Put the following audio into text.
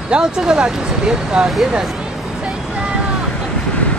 然后这个呢就是叠彩。飞起来了。